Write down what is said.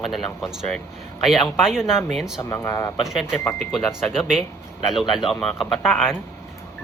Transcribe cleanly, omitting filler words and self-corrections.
Kanilang concern. Kaya ang payo namin sa mga pasyente, partikular sa gabi, lalo-lalo ang mga kabataan,